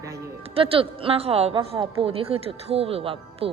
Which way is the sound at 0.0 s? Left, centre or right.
Centre.